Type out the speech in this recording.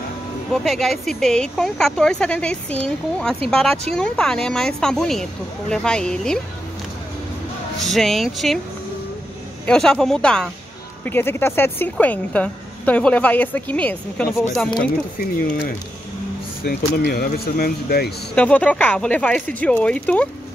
Vou pegar esse bacon, 14,75. Assim, baratinho não tá, né? Mas tá bonito. Vou levar ele. Gente, eu já vou mudar, porque esse aqui tá 7,50. Então eu vou levar esse aqui mesmo, que eu não vou usar muito. Tá muito fininho, né? Sem economia, deve ser menos de 10. Então eu vou trocar, vou levar esse de 8.